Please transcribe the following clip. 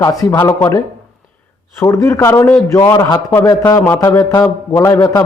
কাশি ভালো করে। সর্দির কারণে জ্বর, হাত পা ব্যথা, মাথা ব্যথা, গলায় ব্যথা।